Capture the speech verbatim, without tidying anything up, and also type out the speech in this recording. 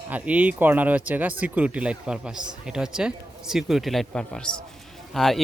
আর এই কর্নারে হচ্ছে গা security light purpose, এটা হচ্ছে security light purpose. আর।